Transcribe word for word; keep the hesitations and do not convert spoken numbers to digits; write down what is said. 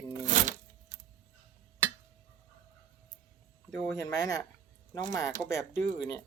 นี้ ดูเห็นไหมน่ะ น้องหมาก็แบบดื้อเนี่ย